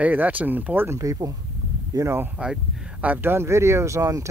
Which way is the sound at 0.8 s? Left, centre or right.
Right.